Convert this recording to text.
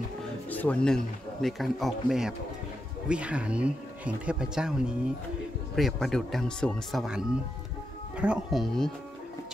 ส่วนหนึ่งในการออกแบบ วิหารแห่งเทพเจ้านี้ เปรียบประดุจดังสวงสวรรค์ เพราะหงส์